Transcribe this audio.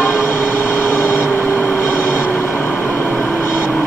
(no speech)